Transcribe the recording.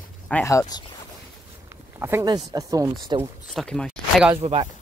And it hurts. I think there's a thorn still stuck in my... Hey guys, we're back.